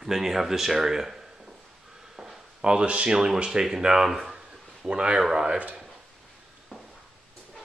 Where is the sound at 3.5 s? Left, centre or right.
Centre.